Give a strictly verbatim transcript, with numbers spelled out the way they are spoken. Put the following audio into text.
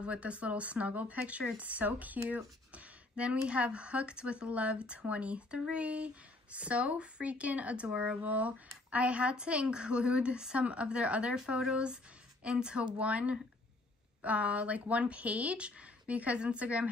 With this little snuggle picture, it's so cute. Then we have Hooked with Love twenty-three. So freaking adorable. I had to include some of their other photos into one, uh, like one page because Instagram